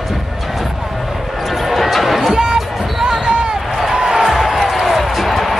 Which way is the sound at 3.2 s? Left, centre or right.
Right.